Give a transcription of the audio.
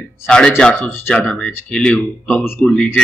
450 से ज्यादा मैच खेले हो तो हम उसको लीजेंड।